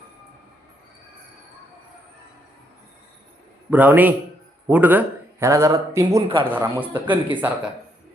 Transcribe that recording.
ब्रावणी उठ ग, ह्याला जरा तिंबून काढ जरा मस्त कणकीसारखा.